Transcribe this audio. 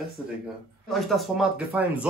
Fresse, Digga. Wenn euch das Format gefallen soll,